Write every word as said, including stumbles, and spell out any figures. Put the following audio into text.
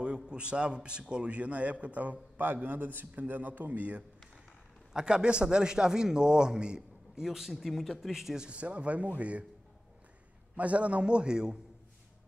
Eu cursava psicologia na época, estava pagando a disciplina de anatomia. A cabeça dela estava enorme e eu senti muita tristeza, que se ela vai morrer. Mas ela não morreu.